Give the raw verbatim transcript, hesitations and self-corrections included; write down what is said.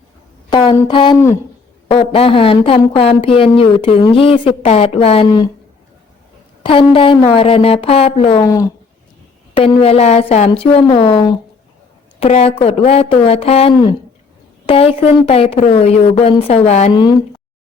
ตอนท่านอดอาหารทำความเพียรอยู่ถึงยี่สิบแปดวัน ท่านได้มรณภาพลง เป็นเวลาสามชั่วโมง ปรากฏว่าตัวท่านได้ขึ้นไปโผล่อยู่บนสวรรค์